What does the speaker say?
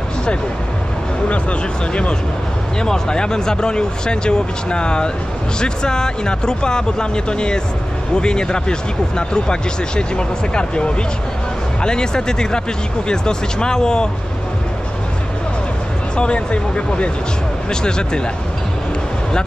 Szczegół. U nas na żywca nie można. Nie można. Ja bym zabronił wszędzie łowić na żywca i na trupa, bo dla mnie to nie jest łowienie drapieżników na trupa, gdzieś się siedzi, można se karpie łowić. Ale niestety tych drapieżników jest dosyć mało. Co więcej mogę powiedzieć? Myślę, że tyle.